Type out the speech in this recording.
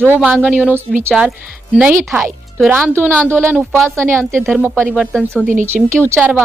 જો માંગણીઓનો વિચાર નહીં થાય તો રામધૂન આંદોલન, ઉપવાસ અને અંતે ધર્મ પરિવર્તન સુધીની ચીમકી ઉચ્ચારવામાં.